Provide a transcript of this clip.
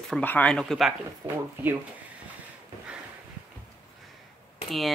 From behind, I'll go back to the forward view. And